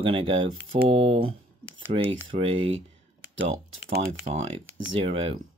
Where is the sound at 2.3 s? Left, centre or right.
Right.